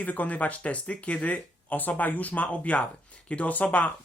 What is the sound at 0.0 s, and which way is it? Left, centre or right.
Speech, left.